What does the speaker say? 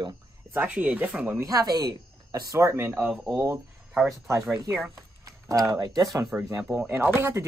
It's actually a different one. We have a assortment of old power supplies right here, like this one, for example. And all we have to do